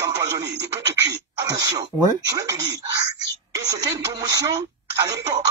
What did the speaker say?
T'empoisonner, il peut te tuer. Attention, je vais te dire. Et c'était une promotion à l'époque.